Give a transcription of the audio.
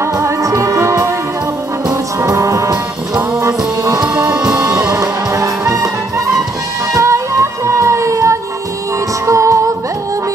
Ti to jablčko z lásky daruje. A ja ťa, Janíčko, veľmi.